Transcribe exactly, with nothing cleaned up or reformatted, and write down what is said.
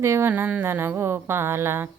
Devanandan Gopala.